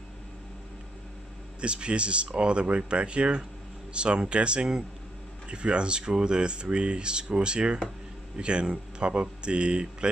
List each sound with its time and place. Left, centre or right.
1.6 s speech: right